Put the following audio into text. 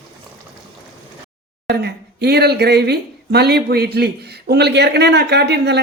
பாருங்க, ஈரல் கிரேவி, மல்லிகைப்பூ இட்லி. உங்களுக்கு ஏற்கனவே நான் காட்டியிருந்தேன்.